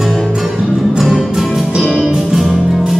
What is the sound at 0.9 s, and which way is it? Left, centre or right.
Music, centre.